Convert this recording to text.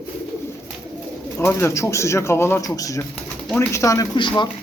Abiler çok sıcak, havalar çok sıcak. 12 tane kuş var.